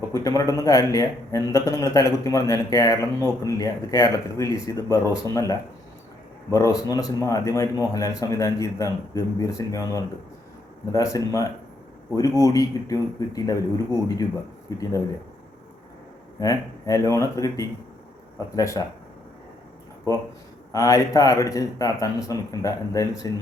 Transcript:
അപ്പോൾ കുറ്റം പറഞ്ഞിട്ടൊന്നും കാര്യമില്ല. എന്തൊക്കെ നിങ്ങൾ തലകുത്തി പറഞ്ഞാലും കേരളം നോക്കണില്ല. ഇത് കേരളത്തിൽ റിലീസ് ചെയ്ത് ബറോസ് ഒന്നല്ല. ബറോസ് എന്ന് പറഞ്ഞ സിനിമ ആദ്യമായിട്ട് മോഹൻലാൽ സംവിധാനം ചെയ്തതാണ്. ഗംഭീര സിനിമയാണെന്ന് പറഞ്ഞിട്ട്. എന്നിട്ട് ആ സിനിമ 1 കോടി കിട്ടിയിട്ടുണ്ടാവില്ല, 1 കോടി രൂപ കിട്ടിയിട്ടുണ്ടാവില്ല. എലോൺ എത്ര കിട്ടി? 10 ലക്ഷം. അപ്പോൾ ആരും താറടിച്ച് താത്താനൊന്നും ശ്രമിക്കണ്ട. എന്തായാലും സിനിമ.